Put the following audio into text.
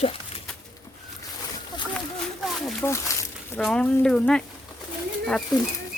అబ్బా, రౌండ్ ఉన్నాయి యాపిల్.